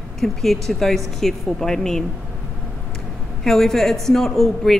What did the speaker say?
compared to those cared for by men. However, it's not all bread.